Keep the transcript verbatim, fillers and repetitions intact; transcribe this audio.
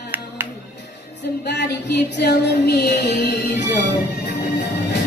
Somebody keep telling me don't.